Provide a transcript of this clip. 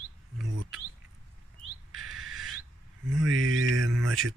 Вот. Ну и, значит,